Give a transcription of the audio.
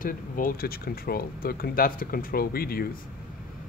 Voltage control, that's the control we'd use.